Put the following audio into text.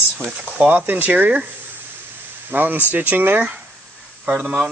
With cloth interior, mountain stitching there, part of the mountain.